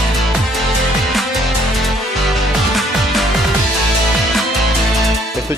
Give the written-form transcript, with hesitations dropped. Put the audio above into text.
Esto